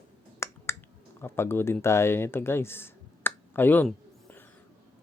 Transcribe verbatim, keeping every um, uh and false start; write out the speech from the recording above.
Papagodin tayo nito, guys. Ayun.